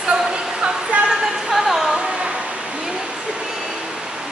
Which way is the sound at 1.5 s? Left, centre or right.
Centre.